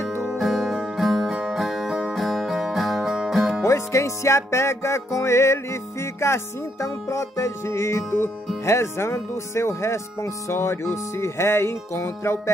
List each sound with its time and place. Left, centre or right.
0.2 s music: centre
3.6 s music: left